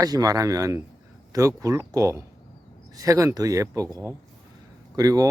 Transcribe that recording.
다시 말하면 더 굵고 색은 더 예쁘고 그리고.